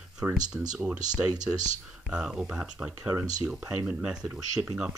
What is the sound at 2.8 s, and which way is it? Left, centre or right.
Speech, right.